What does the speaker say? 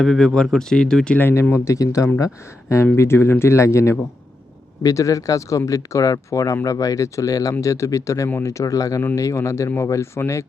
ব্যবহার করছি। এই দুইটি লাইনের মধ্যে কিন্তু আমরা ভিডিও বেলুনটি লাগিয়ে নেব। ভিতরের কাজ কমপ্লিট করার পর আমরা বাইরে চলে এলাম। যেহেতু ভিতরে মনিটর লাগানো নেই, ওনাদের মোবাইল ফোনে।